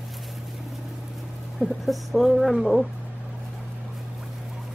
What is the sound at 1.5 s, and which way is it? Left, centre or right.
Speech, centre.